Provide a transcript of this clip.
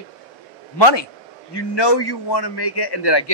Money. You know you want to make it, and did I get